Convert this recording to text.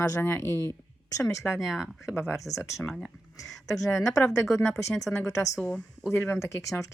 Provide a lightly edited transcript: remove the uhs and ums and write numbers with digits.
Marzenia i przemyślenia, chyba warte zatrzymania. Także naprawdę godna poświęconego czasu. Uwielbiam takie książki.